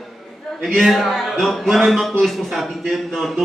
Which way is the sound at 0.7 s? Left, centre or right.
Centre.